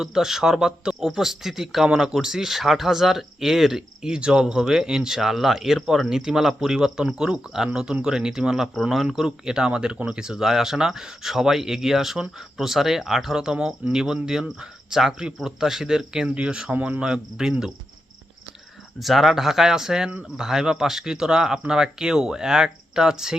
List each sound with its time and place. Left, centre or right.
0.0 s speech: centre
16.7 s cricket: right
17.0 s speech: centre
18.9 s speech: centre